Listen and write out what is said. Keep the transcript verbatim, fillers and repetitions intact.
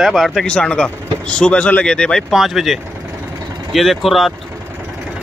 है भारत किसान का। सुबह से लगे थे भाई पाँच बजे, ये देखो रात।